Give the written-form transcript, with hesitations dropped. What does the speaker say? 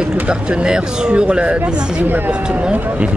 Avec le partenaire sur la décision d'avortement.